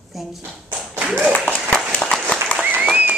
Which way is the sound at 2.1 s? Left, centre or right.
Centre.